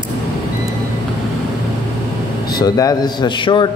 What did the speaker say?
So that is a short